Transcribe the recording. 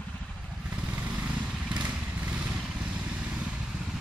(no speech)